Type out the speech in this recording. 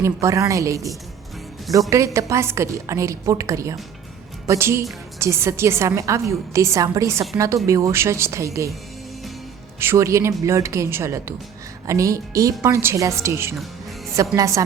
પરાણે લઈ ગઈ. ડૉક્ટરે તપાસ કરી અને રિપોર્ટ કર્યા પછી જે સત્ય સામે આવ્યું તે સાંભળી સપના તો બેહોશ જ થઈ ગઈ. શૌર્યને બ્લડ કેન્સર હતું અને એ પણ છેલ્લા સ્ટેજનું. સપના સામે.